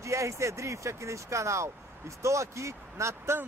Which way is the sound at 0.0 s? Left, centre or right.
Right.